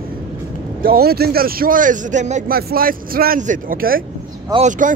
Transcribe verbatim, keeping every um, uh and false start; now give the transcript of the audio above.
The only thing that is sure is that they make my flight transit, okay? I was going.